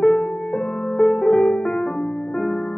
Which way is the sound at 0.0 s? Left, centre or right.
Left.